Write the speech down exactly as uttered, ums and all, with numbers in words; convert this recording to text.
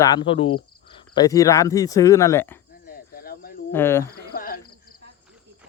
ร้านเขาดู ไปที่ร้านที่ซื้อนั่นแหละ นั่นแหละ แต่เราไม่รู้ เออ ว่า